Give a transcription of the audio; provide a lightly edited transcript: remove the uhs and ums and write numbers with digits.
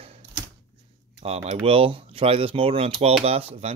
I will try this motor on 12S eventually.